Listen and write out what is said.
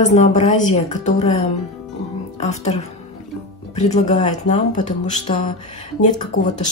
Разнообразие, которое автор предлагает нам, потому что нет какого-то